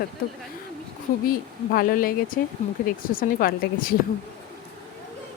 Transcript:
তো খুবই ভালো লেগেছে, মুখের এক্সপ্রেশনই পাল্টে গেছিলো।